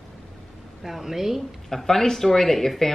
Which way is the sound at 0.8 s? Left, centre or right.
Centre.